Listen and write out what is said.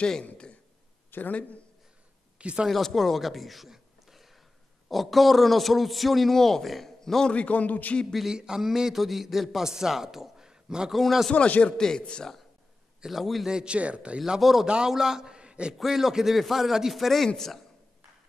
Cioè non è... Chi sta nella scuola lo capisce. Occorrono soluzioni nuove, non riconducibili a metodi del passato, ma con una sola certezza, e la UIL ne è certa: il lavoro d'aula è quello che deve fare la differenza.